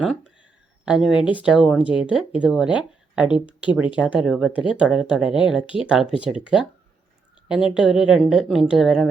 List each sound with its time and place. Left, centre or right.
0.0 s a woman's voice: centre
5.6 s speech: left
5.9 s a woman's voice: centre